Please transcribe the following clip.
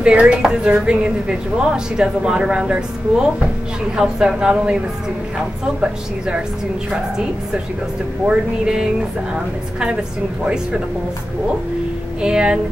Very deserving individual. She does a lot around our school. She helps out not only with student council, but she's our student trustee, so she goes to board meetings. It's kind of a student voice for the whole school. And